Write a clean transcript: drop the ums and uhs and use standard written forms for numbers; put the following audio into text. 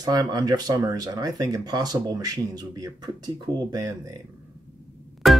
Time, I'm Jeff Sommers, and I think Impossible Machines would be a pretty cool band name.